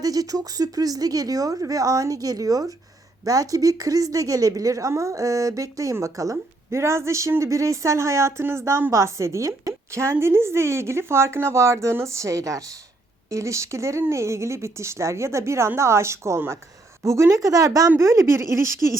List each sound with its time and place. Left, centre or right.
0.0 s speech: right